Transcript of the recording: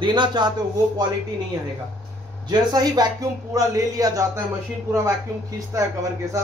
देना चाहते हो वो क्वालिटी नहीं आएगा। जैसा ही वैक्यूम पूरा ले लिया जाता है, मशीन पूरा वैक्यूम खींचता है कवर के साथ।